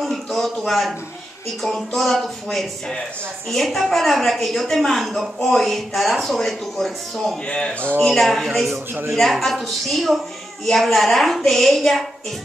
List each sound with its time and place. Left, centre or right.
0.0 s a sound: centre
1.9 s speech: centre
3.4 s speech: centre
7.4 s speech: left
8.0 s speech: centre